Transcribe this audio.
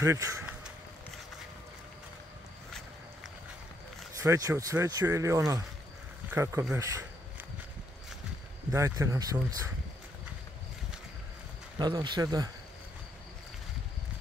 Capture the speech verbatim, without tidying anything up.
Priču. Cveće u cveću ili ono, kako beš, dajte nam sunce. Nadam se da